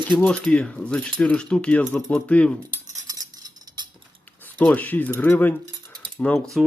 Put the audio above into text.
Такі ложки за 4 штуки я заплатив 106 гривень на аукціоні.